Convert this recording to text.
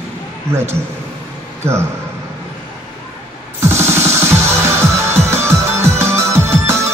Ready. Go.